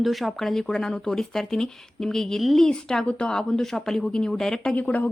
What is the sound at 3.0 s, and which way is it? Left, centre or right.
Speech, left.